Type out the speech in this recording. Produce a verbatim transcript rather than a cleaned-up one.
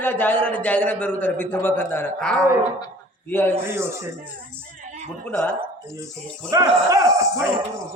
జాగ్రత్త జాగ్రత్త పెరుగుతారు పిత్తబకందార. ముట్టుకున్నావా? ముట్టుకున్నావా?